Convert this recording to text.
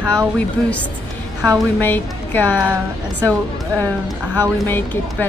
How we boost, how we make it better.